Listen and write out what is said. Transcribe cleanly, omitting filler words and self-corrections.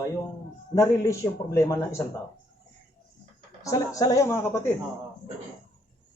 Yung na-release yung problema ng isang tao. Salaya, mga kapatid. Oo.